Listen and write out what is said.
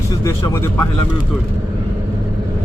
देशामध्ये पाहायला मिळतोय.